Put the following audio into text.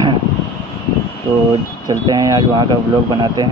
तो चलते हैं आज वहाँ का व्लॉग बनाते हैं।